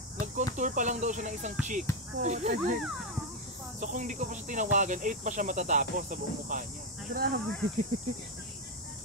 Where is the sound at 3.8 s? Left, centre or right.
Right.